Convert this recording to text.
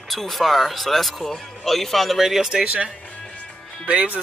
Too far, so that's cool. Oh, you found the radio station? Babes.